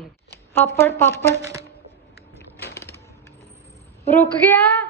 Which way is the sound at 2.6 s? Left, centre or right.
Centre.